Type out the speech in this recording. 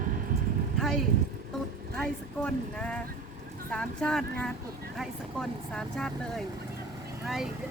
ไทยตุดไทยสกลนะ สามชาติงาตุดไทยสกลสามชาติเลย ไทย